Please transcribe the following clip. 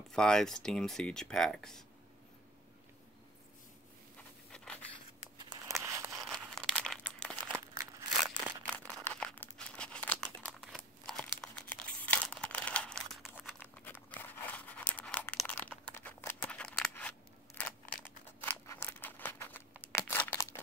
5 Steam Siege packs.